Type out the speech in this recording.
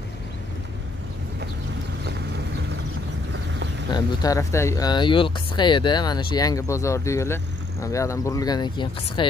Bu tarafda yo'l qisqa edi, mana shu yangi bozorning yo'li. Bu yoqdan burilgandan keyin qisqa.